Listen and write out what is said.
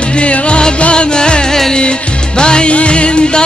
ܪܒܐ ܡܠܝ، ܒܥܝܢ.